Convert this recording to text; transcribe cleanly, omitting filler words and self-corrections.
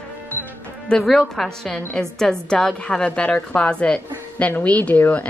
The real question is, does Doug have a better closet than we do?